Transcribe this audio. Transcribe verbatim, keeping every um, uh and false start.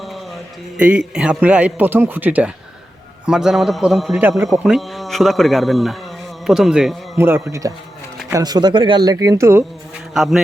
এই আপনারা এই প্রথম খুঁটিটা, আমার জানা মতো প্রথম খুঁটিটা আপনারা কখনোই সোজা করে গাড়বেন না, প্রথম যে মুড়ার খুঁটিটা, কারণ সোজা করে গাড়লে কিন্তু আপনি।